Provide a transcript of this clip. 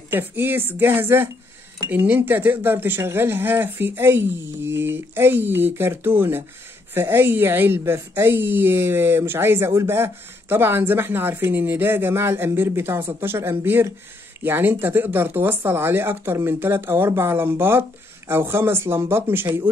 تفقيس جاهزة ان انت تقدر تشغلها في اي كرتونة، في اي علبة، في اي، مش عايز أقول بقى. طبعا زي ما إحنا عارفين ان ده يا جماعة الامبير بتاعه 16 امبير، يعني انت تقدر توصل عليه أكتر من 3 أو 4 لمبات أو 5 لمبات، مش هيقول.